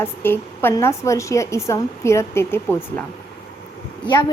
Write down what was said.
एक 50 वर्षीय इसम फिरत तेथे पोचला. या.